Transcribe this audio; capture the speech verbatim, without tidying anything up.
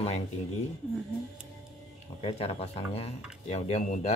Yang tinggi. Mm-hmm. Oke, cara pasangnya ya dia mudah.